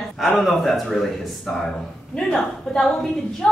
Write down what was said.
I don't know if that's really his style. No, but that will be the joke.